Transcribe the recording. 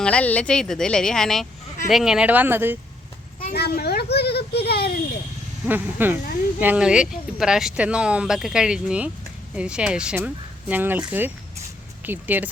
ഞങ്ങളല്ല ചെയ്തത് അല്ലേ റിഹാനെ? ഇതെങ്ങനെയാണ് വന്നത്? ഞങ്ങൾ ഇപ്രാവശ്യത്തെ നോമ്പൊക്കെ കഴിഞ്ഞ് ശേഷം ഞങ്ങൾക്ക് കിട്ടിയൊരു.